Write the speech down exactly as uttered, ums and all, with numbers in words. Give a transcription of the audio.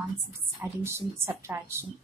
Concepts, addition, subtraction.